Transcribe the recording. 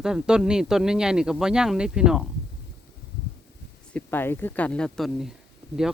ต้นนี้ต้นใหญ่ๆนี่ก็บ่ยั่งนี่พี่น้อง สิไปคือกันแล้วต้นนี้ เดี๋ยว